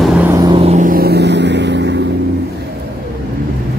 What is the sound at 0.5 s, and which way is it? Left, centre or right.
Vehicle, right.